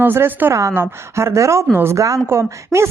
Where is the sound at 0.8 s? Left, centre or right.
Right.